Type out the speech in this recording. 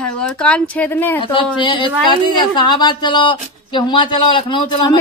और कान छेदने हैं तो छेदवाएंगे। शाहाबाद चलो कि हुआ चलो, लखनऊ चलो।